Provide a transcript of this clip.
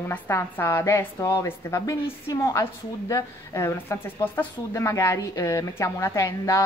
Una stanza ad est o ovest va benissimo, al sud, una stanza esposta a sud, magari mettiamo una tenda.